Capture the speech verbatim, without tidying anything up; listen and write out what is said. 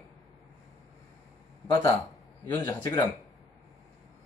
バターよんじゅうはちグラム。